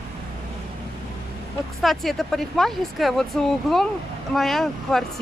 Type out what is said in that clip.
Вот, кстати, это парикмахерская, вот за углом моя квартира.